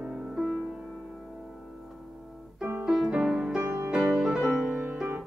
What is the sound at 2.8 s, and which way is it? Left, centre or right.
Music, centre.